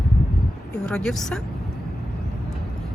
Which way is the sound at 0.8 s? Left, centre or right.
Centre.